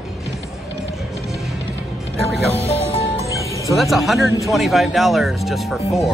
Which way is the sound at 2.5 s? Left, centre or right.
Left.